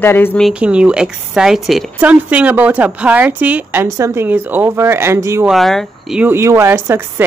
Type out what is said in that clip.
That is making you excited. Something about a party and something is over and you are success.